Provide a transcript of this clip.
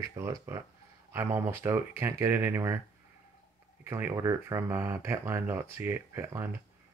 Fish pellets, but I'm almost out. You can't get it anywhere. You can only order it from petland.ca, Petland.